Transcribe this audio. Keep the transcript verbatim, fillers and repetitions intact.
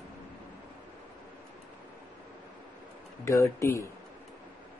Dirty.